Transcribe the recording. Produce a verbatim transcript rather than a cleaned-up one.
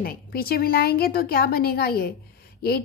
नहीं, पीछे मिलाएंगे तो क्या बनेगा ये एट।